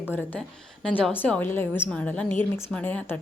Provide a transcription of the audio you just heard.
ಬರುತ್ತೆ. ನಾನು ಜಾಸ್ತಿ ಆಯಿಲೆಲ್ಲ ಯೂಸ್ ಮಾಡಲ್ಲ, ನೀರು ಮಿಕ್ಸ್ ಮಾಡಿ.